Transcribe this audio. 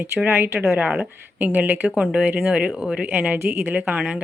മെച്യൂർഡായിട്ടുള്ള ഒരാൾ നിങ്ങളിലേക്ക് കൊണ്ടുവരുന്ന ഒരു എനർജി ഇതിൽ കാണാൻ.